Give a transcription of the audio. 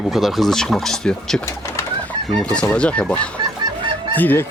Bu kadar hızlı çıkmak istiyor. Çık. Yumurta salacak ya bak. Direkt.